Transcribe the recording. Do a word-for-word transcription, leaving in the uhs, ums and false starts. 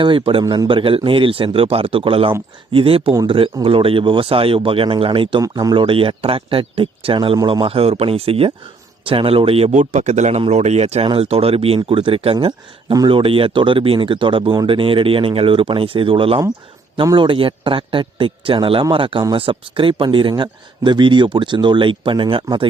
தேவைப்படும் நண்பர்கள் நேரில் சென்று பார்த்து கொள்ளலாம். இதே போன்று உங்களுடைய விவசாய உபகரணங்கள் அனைத்தும் நம்மளுடைய tractor tech channel மூலமாக விற்பனை செய்ய சேனலுடைய போர்ட் பக்கத்தில் நம்மளுடைய சேனல் தொடர்பு எண் கொடுத்துருக்காங்க. நம்மளுடைய தொடர்பு எண்ணுக்கு தொடர்பு கொண்டு நேரடியாக நீங்கள் விற்பனை செய்து கொள்ளலாம். நம்மளுடைய டிராக்டர் டெக் சேனலை மறக்காமல் சப்ஸ்கிரைப் பண்ணிடுங்க. இந்த வீடியோ பிடிச்சிருந்தோ லைக் பண்ணுங்கள். மற்ற.